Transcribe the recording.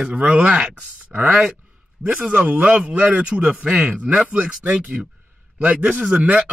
Relax, all right? This is a love letter to the fans. Netflix, thank you. Like, this is a